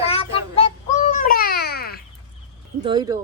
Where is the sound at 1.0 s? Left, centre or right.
Left.